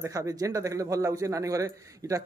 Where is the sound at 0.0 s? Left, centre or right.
Centre.